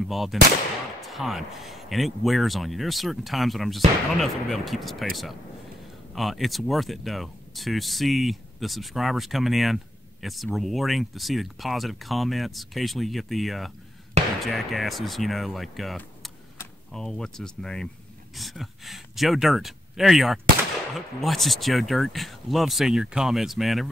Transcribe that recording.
Involved in a lot of time, and it wears on you. There are certain times when I'm just like, I don't know if I'll be able to keep this pace up. It's worth it, though, to see the subscribers coming in. It's rewarding to see the positive comments. Occasionally you get the jackasses, you know, like, oh, what's his name? Joe Dirt. There you are. I hope you watch this, Joe Dirt. Love seeing your comments, man.